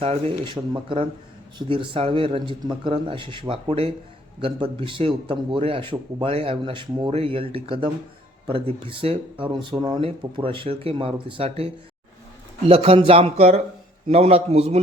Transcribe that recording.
Salve, Yashwant Makarand, Sudhir Salve, Ranjit Makarand, Ashish Wakode, Ganpat Bhise, Uttam Gore, Ashok Ubale, Avinash More, LD. Kadam, Pradeep Bhise, Arun Sonawane, Papura Shelke, Maruti Sathe, Lakhan Jamkar, Navnath Mujmule.